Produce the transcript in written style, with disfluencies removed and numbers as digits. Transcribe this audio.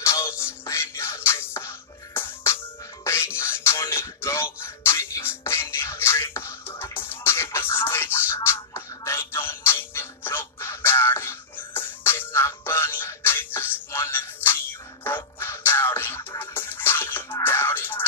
Hoes screaming, ladies wanna go with extended trip. Give a switch. They don't even joke about it. It's not funny, they just wanna see you broke without it. See you doubt it.